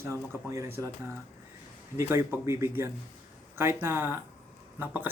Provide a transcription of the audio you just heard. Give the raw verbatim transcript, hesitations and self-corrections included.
Na makapangyarihan sa lahat na hindi kayo pagbibigyan. Kahit na napaka